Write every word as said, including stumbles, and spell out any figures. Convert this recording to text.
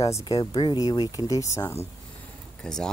Tries to go broody, we can do something. 'Cause I